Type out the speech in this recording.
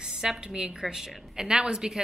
Except me and Christian. And that was because